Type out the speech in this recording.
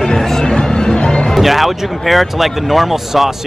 This. You know, how would you compare it to like the normal sausage?